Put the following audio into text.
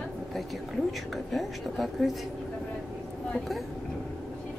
Вот таких ключика, да, чтобы открыть купе.